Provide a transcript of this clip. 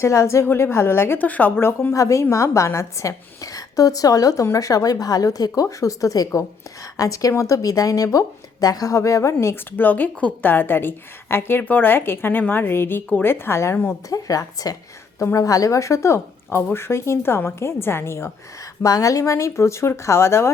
লালচে হলে ভালো লাগে, তো সব রকমভাবেই মা বানাচ্ছে। তো চলো, তোমরা সবাই ভালো থেকো, সুস্থ থেকো। আজকের মতো বিদায় নেব, দেখা হবে আবার নেক্সট ব্লগে খুব তাড়াতাড়ি। একের পর এক এখানে মা রেডি করে থালার মধ্যে রাখছে। তোমরা ভালোবাসো তো অবশ্যই কিন্তু আমাকে জানিও। বাঙালি মানেই প্রচুর খাওয়া দাওয়া।